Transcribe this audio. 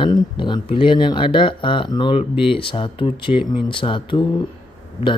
Dengan pilihan yang ada A 0, B 1, C min 1, dan